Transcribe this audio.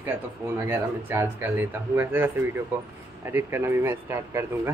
तो फ़ोन वगैरह मैं चार्ज कर लेता हूँ। वैसे वैसे वीडियो को एडिट करना भी मैं स्टार्ट कर दूँगा।